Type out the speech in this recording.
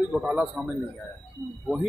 घोटाला सामने नहीं आया। वहीं।